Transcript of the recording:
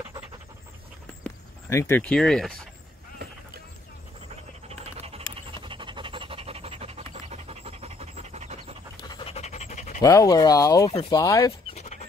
I think they're curious. Well, we're 0 for 5.